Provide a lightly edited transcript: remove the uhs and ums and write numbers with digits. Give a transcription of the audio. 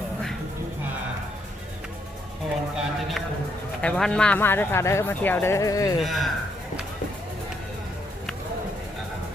แต่พันมามาเด้อค่ะเด้อมาเที่ยวเด้อ